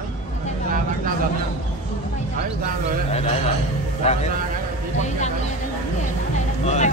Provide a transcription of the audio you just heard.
Ra đang ra dần nha. Đấy, ra rồi đấy. Đấy, đấy, đấy. Ra hết. Ra cái.